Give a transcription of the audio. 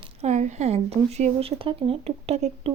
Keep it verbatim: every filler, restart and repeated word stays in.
আর হ্যাঁ, একদম শুয়ে বসে থাকি না, টুকটাক একটু।